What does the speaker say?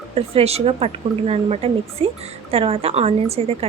ఫ్రెష్గా పట్టుకుంటున్నాను అనమాట మిక్సీ. తర్వాత ఆనియన్స్ అయితే కట్.